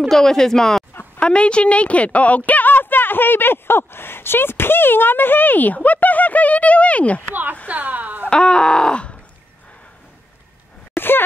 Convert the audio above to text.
Go with his mom. I made you naked. Uh-oh, get off that hay bale. She's peeing on the hay. What the heck are you doing? Blossom. Ah. I can't.